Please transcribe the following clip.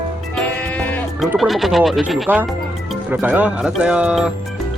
그럼 초콜릿 먹고 더 열심히 놀까? 그럴까요? 알았어요.